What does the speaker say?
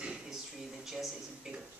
History, that jazz is a bigger.